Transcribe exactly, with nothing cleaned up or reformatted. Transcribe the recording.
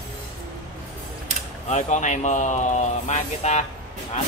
Rồi con này M Makita.